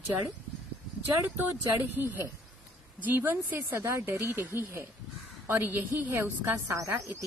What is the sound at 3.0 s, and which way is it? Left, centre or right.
A woman's voice, right.